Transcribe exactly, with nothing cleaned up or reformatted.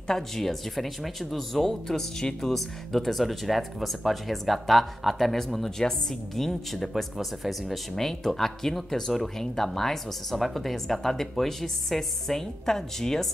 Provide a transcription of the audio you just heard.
Dias. Diferentemente dos outros títulos do Tesouro Direto que você pode resgatar até mesmo no dia seguinte, depois que você fez o investimento, aqui no Tesouro Renda Mais você só vai poder resgatar depois de sessenta dias.